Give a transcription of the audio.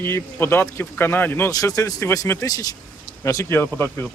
Податки в Канаді. Ну, 68 тисяч. А скільки я податків?